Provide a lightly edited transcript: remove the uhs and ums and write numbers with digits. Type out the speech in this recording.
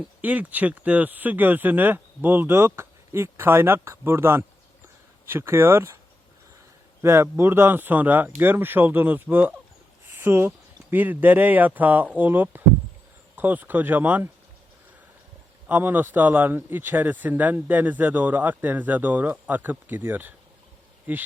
İlk çıktığı su gözünü bulduk. İlk kaynak buradan çıkıyor. Ve buradan sonra görmüş olduğunuz bu su bir dere yatağı olup koskocaman Amanos Dağları'nın içerisinden denize doğru, Akdeniz'e doğru akıp gidiyor.